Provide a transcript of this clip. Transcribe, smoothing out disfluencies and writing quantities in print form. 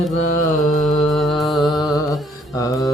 రా.